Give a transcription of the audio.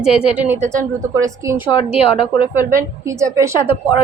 যে যেটা নিতে চান দ্রুত করে স্ক্রিনশট দিয়ে অর্ডার করে ফেলবেন। হিজাবের সাথে পরার।